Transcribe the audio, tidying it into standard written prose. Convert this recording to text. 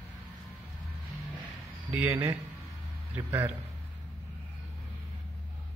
DNA repair.